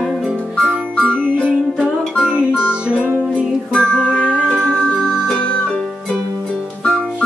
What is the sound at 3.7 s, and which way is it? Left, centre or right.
Music, left.